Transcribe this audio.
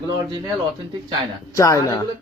এগুলো original authentic China. China.